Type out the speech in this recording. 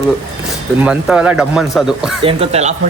ಮಂತವೆಲ್ಲ ಡಮ್ ಅನ್ಸೋದು. ಏನ್ ಗೊತ್ತಾ? ಆಫ್.